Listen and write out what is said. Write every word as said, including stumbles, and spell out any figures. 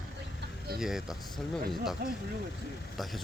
이게 딱 설명이 딱, 딱 해줘.